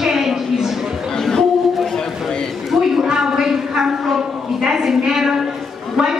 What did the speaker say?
Change is who you are, where you come from. It doesn't matter what.